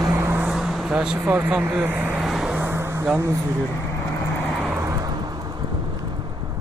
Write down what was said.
Kaşif arkamda yok. Yalnız yürüyorum.